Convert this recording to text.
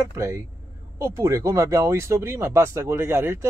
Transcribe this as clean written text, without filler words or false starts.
CarPlay, oppure come abbiamo visto prima basta collegare il